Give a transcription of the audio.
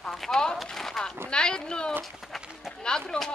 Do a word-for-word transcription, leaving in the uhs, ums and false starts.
A hop, a na jednu, na druhou.